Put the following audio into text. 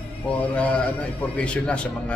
For information lang sa mga